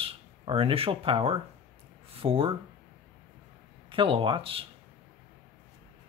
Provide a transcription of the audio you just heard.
Our initial power, 4 kilowatts.